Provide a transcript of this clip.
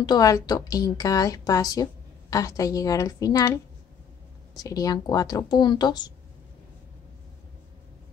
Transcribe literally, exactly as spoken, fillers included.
Punto alto en cada espacio hasta llegar al final. Serían cuatro puntos.